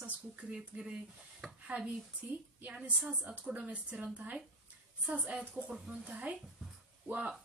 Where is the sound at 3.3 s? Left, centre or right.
Right.